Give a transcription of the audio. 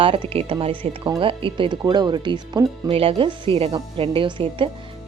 காரத்துக்கு ஏற்ற மாதிரி சேர்த்துக்கோங்க. இப்போ இது கூட ஒரு டீஸ்பூன் மிளகு, சீரகம் ரெண்டையும் சேர்த்து